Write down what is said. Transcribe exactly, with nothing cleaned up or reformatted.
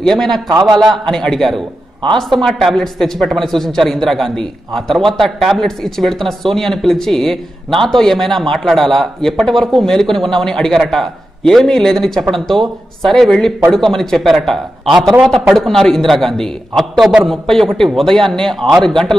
ఏమైనా కావాలా అని అడిగారు. ఆస్తమా టాబ్లెట్స్ తెచ్చిపెట్టమని సూచించారు ఇందిరాగాంధీ. ఆ తర్వాత టాబ్లెట్స్ ఇచ్చి వెళుతున్న సోనియాని పిలిచి నాతో ఏమైనా మాట్లాడాలా, ఎప్పటి వరకు మేలుకొని ఉన్నామని అడిగారట. ఏమీ లేదని చెప్పడంతో సరే వెళ్లి పడుకోమని చెప్పారట. ఆ తర్వాత పడుకున్నారు ఇందిరాగాంధీ. అక్టోబర్ ముప్పై ఒకటి ఉదయాన్నే ఆరు గంటల